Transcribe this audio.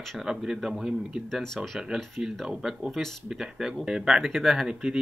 ال upgrade ده مهم جدا سواء شغال field أو back office بتحتاجه. بعد كده هنبتدي.